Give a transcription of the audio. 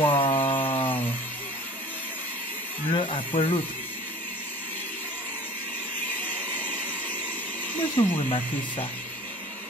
L'un après l'autre. Mais est-ce que vous remarquez ça?